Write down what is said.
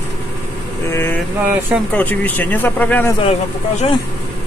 Nasionka oczywiście nie zaprawiane, zaraz wam pokażę.